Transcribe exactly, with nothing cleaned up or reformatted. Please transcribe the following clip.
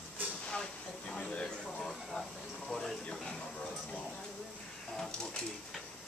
Give me the extra mark. What is it? Give it to my brother-in-law. Uh, what key?